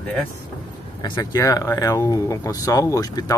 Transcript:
Desce. Essa aqui é o Oncosol, o Hospital